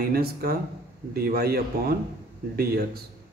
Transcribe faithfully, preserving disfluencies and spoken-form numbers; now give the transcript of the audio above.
Minus का d y upon d x.